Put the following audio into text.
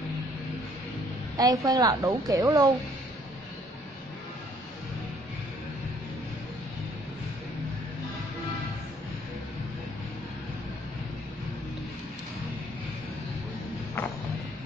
Đây khoen lọt đủ kiểu luôn.